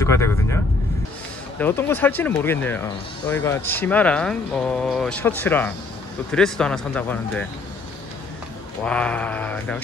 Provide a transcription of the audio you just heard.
가야 되거든요. 근데 어떤 거 살지는 모르겠네요. 저희가 치마랑 셔츠랑 또 드레스도 하나 산다고 하는데, 와, 근데.